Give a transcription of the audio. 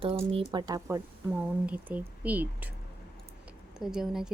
तर मी पटापट मळून घेते पीठ. तर जेवणाची.